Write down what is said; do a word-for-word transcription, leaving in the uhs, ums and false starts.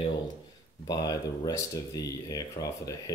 By the rest of the aircraft that are